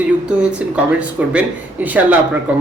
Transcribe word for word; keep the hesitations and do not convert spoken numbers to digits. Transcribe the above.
যুক্ত হয়েছেন কমেন্টস করবেন, ইনশাআল্লাহ আপনার।